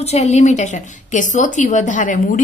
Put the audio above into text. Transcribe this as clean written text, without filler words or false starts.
છે લિમિટેશન? કે 100થી વધારે મૂડી.